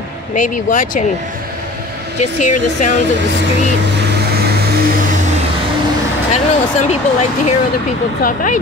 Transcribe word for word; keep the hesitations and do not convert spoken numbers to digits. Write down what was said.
Maybe watch and just hear the sounds of the street. I don't know, some people like to hear other people talk. I